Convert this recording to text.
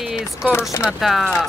Скорошната